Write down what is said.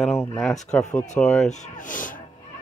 NASCAR Phil Torres.